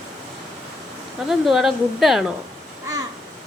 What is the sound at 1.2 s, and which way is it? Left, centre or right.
A woman's voice, centre.